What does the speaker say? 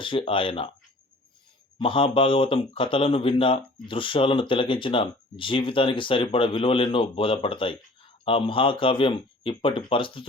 ఆయన. మహాభాగవతం కథలను విన్న, దృశ్యాలను తిలకించిన జీవితానికి సరిపడ విలువలెన్నో బోధపడతాయి. ఆ మహాకావ్యం ఇప్పటి పరిస్థితులు.